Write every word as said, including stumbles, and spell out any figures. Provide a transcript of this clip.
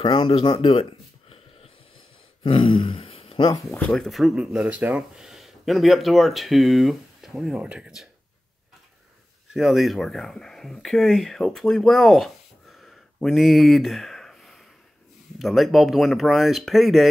Crown does not do it. Hmm. Well, looks like the Fruit Loop let us down. Gonna be up to our two twenty dollar tickets. See how these work out. Okay, hopefully well. We need the light bulb to win the prize, payday.